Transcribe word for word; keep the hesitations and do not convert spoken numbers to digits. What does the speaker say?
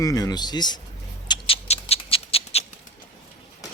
Bilmiyorsunuz siz.